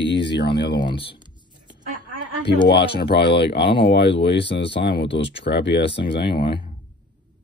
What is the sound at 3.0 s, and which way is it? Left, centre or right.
Speech, left.